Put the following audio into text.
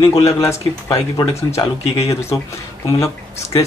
Gorilla glass की 5 की production चालू की गई है दोस्तों, तो मतलब स्क्रैच।